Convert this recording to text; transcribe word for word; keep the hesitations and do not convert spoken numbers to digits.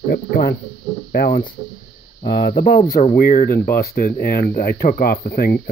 Yep, come on, balance. Uh, the bulbs are weird and busted, and I took off the thing.